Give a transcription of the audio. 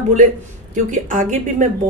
भूले, क्योंकि आगे भी मैं।